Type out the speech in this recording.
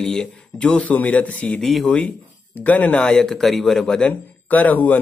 लिए। जो सुमिरत सीधी हुई, गणनायक करिवर वदन, करहु।